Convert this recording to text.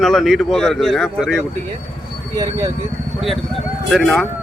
நல்லா நீட்டு போக இருக்குதுங்க, பெரிய குட்டி. குட்டி அருமையாக இருக்குது, கொடியாட்டு குட்டி. சரிண்ணா.